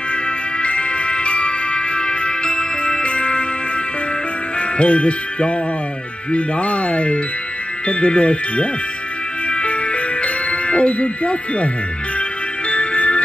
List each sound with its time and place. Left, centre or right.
0.6 s music: left
4.6 s jingle bell: left
6.3 s speech: left
9.5 s music: left
10.2 s speech: left
12.6 s music: left